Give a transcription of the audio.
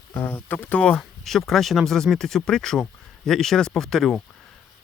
Тобто, щоб краще нам зрозуміти цю притчу, я іще раз повторю.